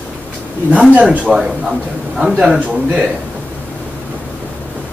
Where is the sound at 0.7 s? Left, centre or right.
Right.